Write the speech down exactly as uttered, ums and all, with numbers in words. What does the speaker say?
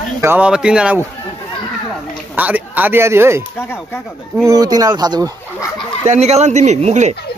अब अब तिनजना ऊ आधी आधी आधी है। ऊ तिनीहरूलाई थाहा छ। ऊ त्यहाँ निकाल नि तिमी मुखले।